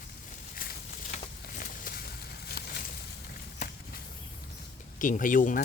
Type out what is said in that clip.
กิ่งพยุงนะ